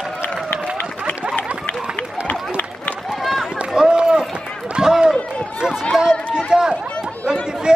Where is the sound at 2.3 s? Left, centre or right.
Left.